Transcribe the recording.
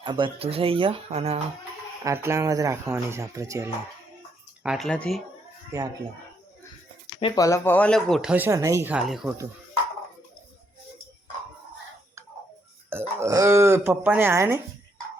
આ બધું છે અહીંયા અને આટલામાં જ રાખવાની છે આપણે ચેલેન્જ. આટલાથી તે આટલા. મેં પલા પવાલે ગોઠવશો નહીં, ખાલી ખોટું. પપ્પાને આયા ને.